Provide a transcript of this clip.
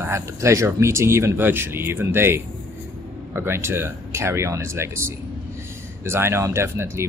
I had the pleasure of meeting even virtually, even they are going to carry on his legacy. Because I know I'm definitely